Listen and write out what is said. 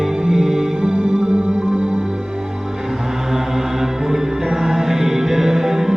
หากบุญได้เดิน